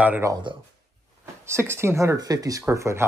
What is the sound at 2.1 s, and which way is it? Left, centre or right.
Speech, right.